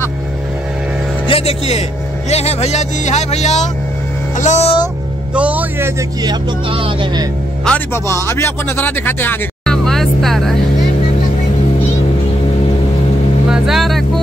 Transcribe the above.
ये देखिए, ये है भैया जी। हाय भैया, हेलो। तो ये देखिए हम लोग कहाँ आ गए हैं। अरे बाबा, अभी आपको नजारा दिखाते हैं आगे। मस्त आ रहा है, मजा आ रहा है।